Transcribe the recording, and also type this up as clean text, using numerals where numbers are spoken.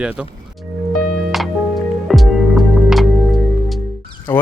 જાય તો.